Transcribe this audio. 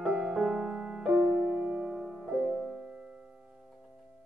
(no speech)